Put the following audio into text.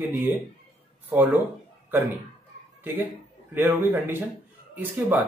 के लिए फॉलो करनी। ठीक है, क्लियर हो गई कंडीशन। इसके बाद।